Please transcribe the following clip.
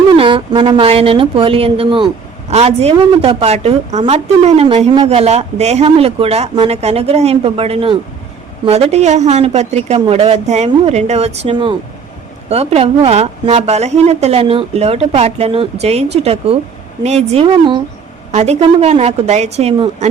మనం ఆయనను పోలియుందుము. ఆ జీవముతో పాటు అమర్త్యమైన మహిమ గల దేహములు కూడా మనకు అనుగ్రహింపబడును. మొదటి యోహాను పత్రిక 3వ అధ్యాయము 2వ వచనము. ఓ ప్రభువా, నా బలహీనతలను లోటుపాట్లను జయించుటకు నీ జీవము అధికముగా నాకు దయచేయము.